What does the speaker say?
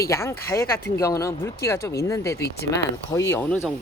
양가해 같은 경우는 물기가 좀 있는 데도 있지만 거의 어느 정도.